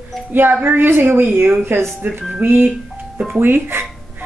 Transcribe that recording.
Yeah, we're using a Wii U because the Wii.